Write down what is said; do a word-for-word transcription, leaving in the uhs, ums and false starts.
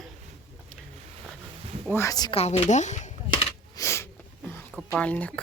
О, цікавий, да? Купальник.